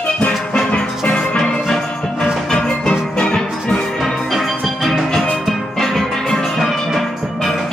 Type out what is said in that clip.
(no speech)